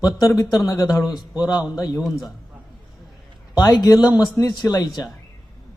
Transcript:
पत्तर बित्तर नग धाडूस, पोरा औंदा येऊन जा. पाय गेलं मसनीत शिलाईच्या.